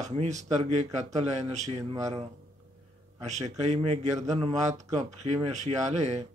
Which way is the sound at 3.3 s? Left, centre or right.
Right.